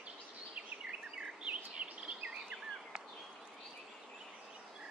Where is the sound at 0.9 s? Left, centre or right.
Right.